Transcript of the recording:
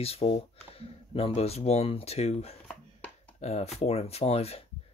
These four numbers 1, 2, 4 and 5.